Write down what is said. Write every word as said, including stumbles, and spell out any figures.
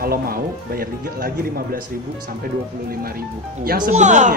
Kalau mau bayar lagi lima belas ribu sampai dua puluh lima ribu. Yang sebenarnya